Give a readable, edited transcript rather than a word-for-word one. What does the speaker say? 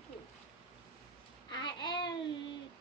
I am.